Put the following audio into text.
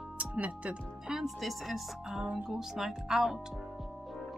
Netted pants. This is Goose Night Out.